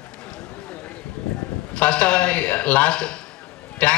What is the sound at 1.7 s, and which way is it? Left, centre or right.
A man's voice, left.